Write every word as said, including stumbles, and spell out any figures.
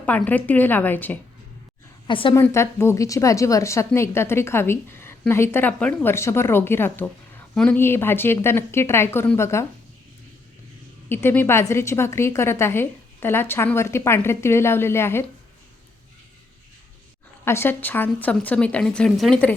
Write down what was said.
पांढरे तिळे लावायचे. असं म्हणतात भोगीची भाजी वर्षातनं एकदा तरी खावी, नाहीतर आपण वर्षभर रोगी राहतो. म्हणून ही भाजी एकदा नक्की ट्राय करून बघा. इथे मी बाजरीची भाकरी करत आहे, त्याला छान वरती पांढरे तिळे लावलेले आहेत. अशा छान चमचमीत आणि झणझणीत.